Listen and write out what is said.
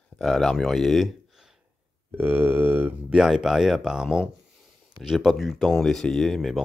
À l'armurier. Bien réparé apparemment. J'ai pas eu le temps d'essayer, mais bon.